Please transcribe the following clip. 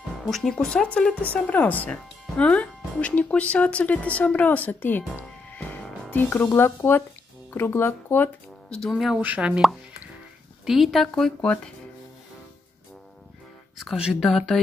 Уж не кусаться ли ты собрался? А? Уж не кусаться ли ты собрался, ты? Ты круглокот, круглокот с двумя ушами. Ты такой кот. Скажи, да,